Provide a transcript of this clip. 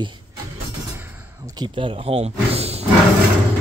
I'll keep that at home.